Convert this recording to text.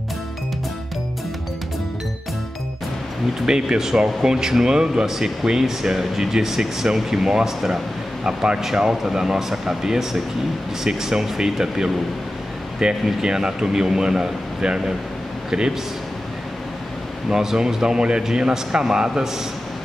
Muito bem, pessoal, continuando a sequência de dissecção que mostra a parte alta da nossa cabeça aqui, dissecção feita pelo técnico em anatomia humana Werner Krebs, nós vamos dar uma olhadinha nas camadas.